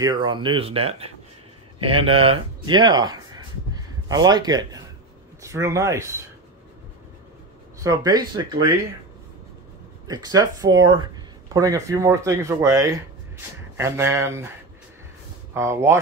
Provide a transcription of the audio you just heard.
Here on Newsnet. And yeah, I like it. It's real nice. So basically, except for putting a few more things away and then